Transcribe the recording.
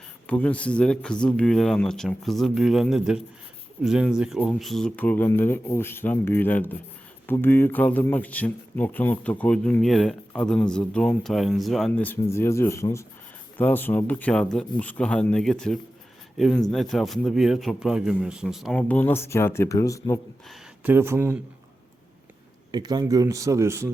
Bugün sizlere kızıl büyüleri anlatacağım. Kızıl büyüler nedir? Üzerinizdeki olumsuzluk problemleri oluşturan büyülerdir. Bu büyüyü kaldırmak için nokta nokta koyduğum yere adınızı, doğum tarihinizi ve anne isminizi yazıyorsunuz. Daha sonra bu kağıdı muska haline getirip evinizin etrafında bir yere toprağa gömüyorsunuz. Ama bunu nasıl kağıt yapıyoruz? Telefonun ekran görüntüsü alıyorsunuz.